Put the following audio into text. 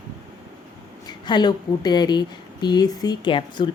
Hello കൂട്ടുകാരെ, PSC capsule.